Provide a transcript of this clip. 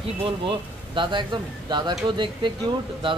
কি বলবো, দাদা একদম, দাদাকেও দেখতে কিউট, দাদা।